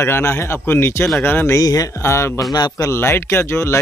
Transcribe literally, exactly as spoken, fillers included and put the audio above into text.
लगाना है, आपको नीचे लगाना नहीं है, वरना आपका लाइट का जो लाइट।